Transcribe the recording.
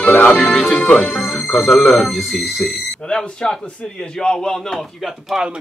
But I'll be reaching for you, 'cause I love you, CC. Now that was Chocolate City, as you all well know. If you got the Parliament.